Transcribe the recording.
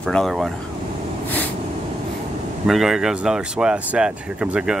For another one. Maybe here goes another Swassett. Here comes a